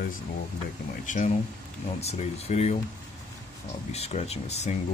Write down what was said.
Guys, and welcome back to my channel. On today's video, I'll be scratching a single.